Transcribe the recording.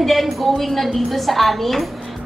And then, going na dito sa aming